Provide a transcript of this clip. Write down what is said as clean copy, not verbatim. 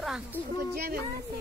Pod ziemią.